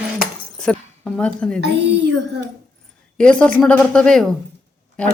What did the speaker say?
ಸರಿ, ಅಮ್ಮಾರ್ ತಂದಿದ್ದು. ಅಯ್ಯೋ. ಏಸ್ ವರ್ಷ ಮಟ ಬರ್ತವೆ ಇವು?